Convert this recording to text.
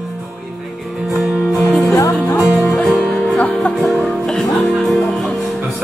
Not what you think it is.